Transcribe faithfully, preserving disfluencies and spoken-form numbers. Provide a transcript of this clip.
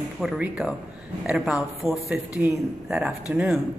Puerto Rico at about four fifteen that afternoon.